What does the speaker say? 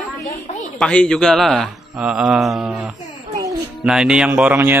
Pahi juga lah. Nah, ini yang borongnya.